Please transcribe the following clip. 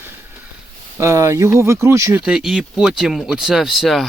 Його викручуєте, і потім оця вся.